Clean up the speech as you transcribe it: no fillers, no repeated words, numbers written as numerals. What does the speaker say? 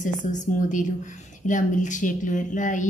స్మూదీలు, ఇలా మిల్క్ షేక్లు, ఇలా.